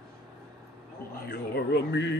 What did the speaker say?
You're a